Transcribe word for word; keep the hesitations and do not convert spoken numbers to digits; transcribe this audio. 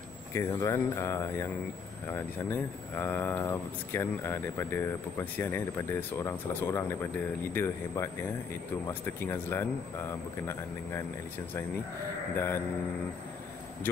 Okey tuan-tuan, uh, yang uh, di sana, uh, sekian uh, daripada perkongsian ya, daripada seorang salah seorang daripada leader hebat ya, iaitu Master King Azlan, uh, berkenaan dengan Ellison Science ni. Dan